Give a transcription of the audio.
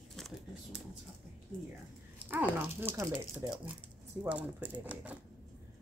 Put this one on top of here. I don't know. I'm gonna come back to that one. See where I want to put that at.